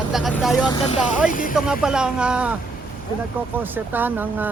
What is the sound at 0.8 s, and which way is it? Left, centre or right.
Speech, centre.